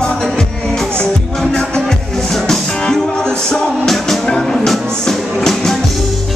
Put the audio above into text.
Are the days, you are not the days. You are the song that the one will sing.